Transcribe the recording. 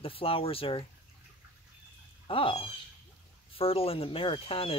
The flowers are fertile, and the Marocana